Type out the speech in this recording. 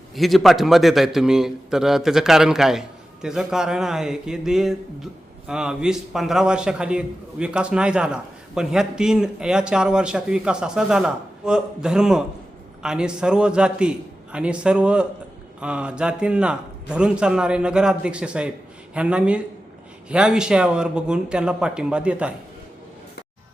ही जी पाठिंबा देत आहेत तुम्ही, तर त्याचं कारण काय? त्याचं कारण आहे की 20-15 वर्षाखाली विकास नाही झाला, पण ह्या 3 या 4 वर्षात विकास असा झाला व धर्म आणि सर्व जाती आणि सर्व जातींना धरून चालणारे नगराध्यक्ष साहेब ह्यांना मी ह्या विषयावर बघून त्यांना पाठिंबा देत आहे.